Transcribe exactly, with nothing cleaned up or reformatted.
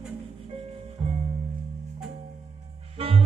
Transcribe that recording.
(no speech)